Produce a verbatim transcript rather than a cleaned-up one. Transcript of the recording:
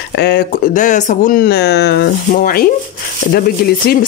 آه، ده صابون آه، مواعين، ده بالجليسرين.